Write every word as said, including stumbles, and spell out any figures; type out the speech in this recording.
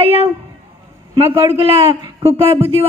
అయ్యావు? మా కొడుకుల కుక్క బుద్ధి.